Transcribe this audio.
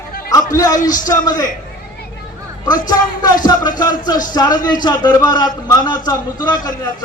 आपल्या आयुष्यामध्ये प्रचंड अशा प्रकारचं शारदेच्या दरबारात मानाचा मुजरा करण्याचा.